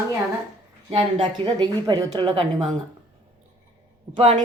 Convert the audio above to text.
മാങ്ങയാണ് ഞാൻ ഉണ്ടാക്കിയത്. ഈ പരുവത്തിലുള്ള കണ്ണിമാങ്ങ. ഉപ്പാണ്.